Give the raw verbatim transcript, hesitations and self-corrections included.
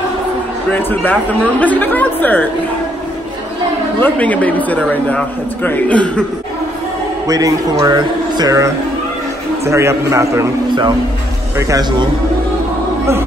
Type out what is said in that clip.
We're into the bathroom. We're missing the concert. I love being a babysitter right now. It's great. Waiting for Sarah to hurry up in the bathroom. So, very casual.